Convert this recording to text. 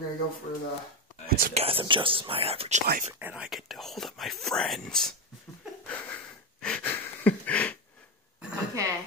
Gonna go for the. What's up, guys? I'm Justin, My Average Life, and I get to hold up my friends. Okay.